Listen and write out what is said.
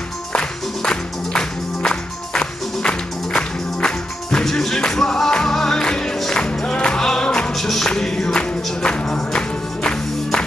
Pigeons in flight, I want to see you tonight.